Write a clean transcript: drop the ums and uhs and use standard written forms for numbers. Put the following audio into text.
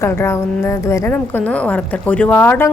കളറാവുന്നത് വരെ നമുക്കൊന്ന് വറുത്തെടുക്കാം. ഒരുപാട്.